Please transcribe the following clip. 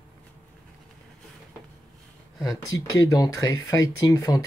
Un ticket d'entrée Fighting Fantasy.